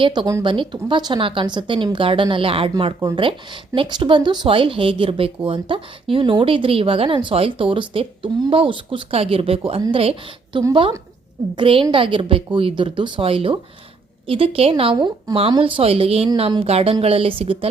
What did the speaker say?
ತೊಗೊಂಡು ಬನ್ನಿ, ತುಂಬ ಚೆನ್ನಾಗಿ ಕಾಣಿಸುತ್ತೆ ನಿಮ್ಮ ಗಾರ್ಡನಲ್ಲೇ ಆ್ಯಡ್ ಮಾಡಿಕೊಂಡ್ರೆ. ನೆಕ್ಸ್ಟ್ ಬಂದು ಸಾಯಿಲ್ ಹೇಗಿರಬೇಕು ಅಂತ ನೀವು ನೋಡಿದ್ರಿ. ಇವಾಗ ನಾನು ಸಾಯಿಲ್ ತೋರಿಸ್ದೆ, ತುಂಬ ಉಸ್ಕುಸ್ಕಾಗಿರಬೇಕು, ಅಂದರೆ ತುಂಬ ಗ್ರೇಂಡ್ ಆಗಿರಬೇಕು ಇದ್ರದ್ದು ಸಾಯಿಲು. ಇದಕ್ಕೆ ನಾವು ಮಾಮೂಲು ಸಾಯಿಲ್ ಏನು ನಮ್ಮ ಗಾರ್ಡನ್ಗಳಲ್ಲಿ ಸಿಗುತ್ತಲ್ಲ.